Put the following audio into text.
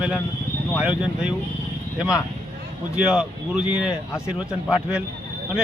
સંમેલનનું આયોજન થયું. તેમાં પૂજ્ય ગુરુજીને આશીર્વચન પાઠવેલ અને